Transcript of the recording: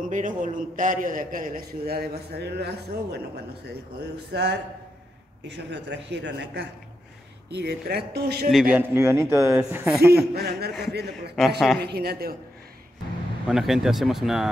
Bomberos voluntarios de acá de la ciudad de Basavilbaso, bueno, cuando se dejó de usar, ellos lo trajeron acá. Y detrás tuyo. Livianito debe ser. Sí, para andar corriendo por las calles, imagínate. Bueno, gente, hacemos una